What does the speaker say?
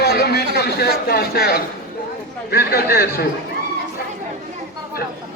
వాళ్ళు మ్యూజికల్ చేయాలి, musical chairs.